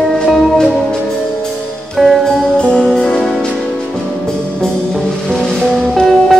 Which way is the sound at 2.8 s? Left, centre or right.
Centre.